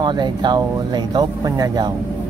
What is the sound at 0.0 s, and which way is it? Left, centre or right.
Speech, right.